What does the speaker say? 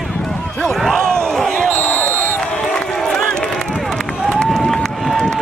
Kill it. Oh, yeah!